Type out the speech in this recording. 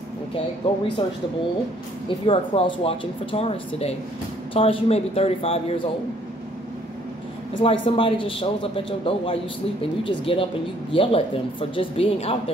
Okay, go research the bull if you're a cross watching for Taurus today. Taurus, you may be 35 years old. It's like somebody just shows up at your door while you sleep and you just get up and you yell at them for just being out there.